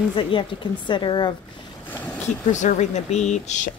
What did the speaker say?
Things that you have to consider of keep preserving the beach.